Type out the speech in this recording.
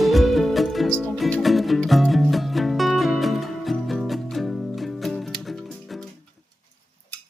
(no speech)